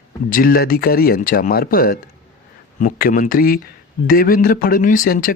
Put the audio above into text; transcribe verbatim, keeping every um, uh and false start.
जिल्हाधिकारी यांच्यामार्फत मुख्यमंत्री देवेंद्र फडणवीस यांच्या.